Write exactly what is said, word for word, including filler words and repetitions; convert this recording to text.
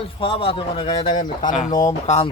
সব আছে মনে করেন, দেখেন কানের নোম, কান।